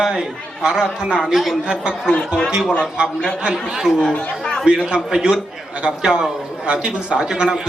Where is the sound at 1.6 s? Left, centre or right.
Right.